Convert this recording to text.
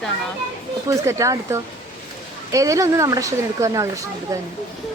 ബിസ്ക്കറ്റാ എടുത്തോ. ഏതെങ്കിലും ഒന്ന് നമ്മുടെ ഇഷ്ടത്തിന് എടുക്കുക തന്നെ, അവളുടെ ഇഷ്ടത്തിന് എടുക്കുക തന്നെ.